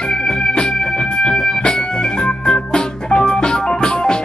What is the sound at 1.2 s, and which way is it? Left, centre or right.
Music, left.